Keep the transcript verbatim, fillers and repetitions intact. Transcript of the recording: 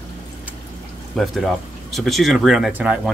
Lift it up. So, but she's gonna breed on that tonight. Once.